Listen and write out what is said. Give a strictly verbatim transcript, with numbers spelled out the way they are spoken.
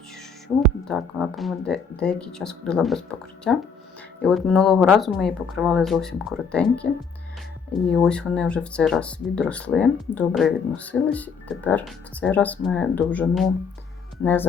Що? Так, вона, по-моєму, деякий час ходила без покриття. І от минулого разу ми її покривали зовсім коротенькі. І ось вони вже в цей раз відросли, добре відносились. І тепер в цей раз ми довжину не